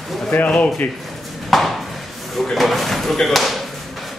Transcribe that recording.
Mateja low kick. Ruke gore, ruke gore.